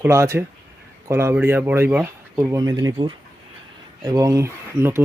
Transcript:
খোলা আছে, কলাবেড়িয়া বড়াইবাড়, পূর্ব মেদিনীপুর। এবং নতুন।